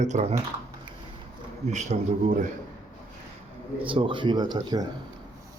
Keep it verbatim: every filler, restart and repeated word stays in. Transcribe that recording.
Metra, nie? Iść tam do góry. Co chwilę takie.